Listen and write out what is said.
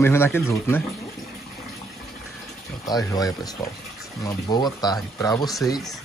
Mesmo naqueles outros, né? Então tá jóia, pessoal. Uma boa tarde pra vocês.